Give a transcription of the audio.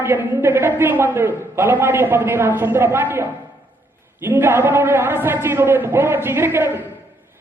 இந்த இடத்திலும் வந்து களமாடிய பகுதியில் சுந்தர பாண்டியன். இங்கு அவனுடைய அரசாட்சியினுடைய கோலோச்சி இருக்கிறது.